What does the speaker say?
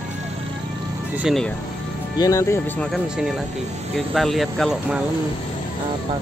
Di sini kan? Ya nanti habis makan di sini lagi. Kita lihat kalau malam apa.